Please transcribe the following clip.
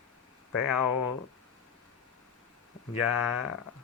ไปเอา ยา